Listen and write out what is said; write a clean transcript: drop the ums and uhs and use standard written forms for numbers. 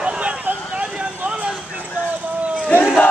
परिवर्तनकारी आंदोलन जिंदाबाद।